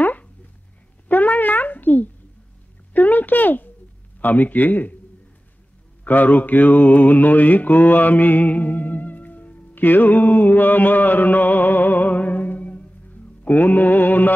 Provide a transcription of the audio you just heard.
তোমার নাম কি? তুমি কে? আমি কে? কারো কেউ নই কো আমি, কেউ আমার নয়, কোনো।